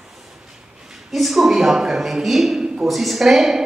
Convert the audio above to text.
इसको भी आप करने की कोशिश करें।